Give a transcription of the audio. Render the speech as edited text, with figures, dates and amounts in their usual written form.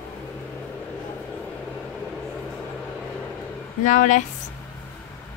Now let's.